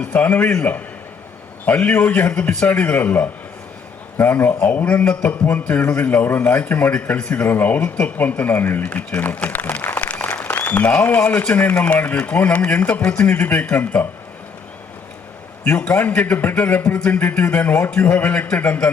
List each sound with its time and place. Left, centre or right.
0.0 s a man's voice: left
10.0 s a sound: left
11.8 s a man's voice: left
15.8 s a man's voice: left